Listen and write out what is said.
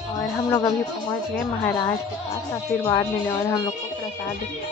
और हम लोग अभी पहुंच गए महाराज के पास आशीर्वाद लेने और हम लोग को प्रसाद।